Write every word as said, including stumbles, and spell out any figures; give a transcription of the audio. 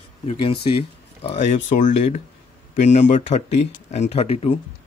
You can see I have soldered pin number thirty and thirty-two.